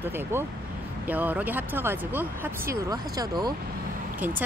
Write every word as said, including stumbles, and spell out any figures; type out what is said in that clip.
되고 여러 개 합쳐가지고 합식으로 하셔도 괜찮.